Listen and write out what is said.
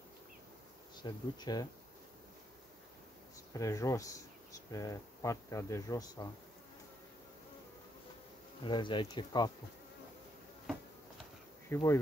Se duce spre jos, spre partea de jos a lăzii, aici e capul. Și voi.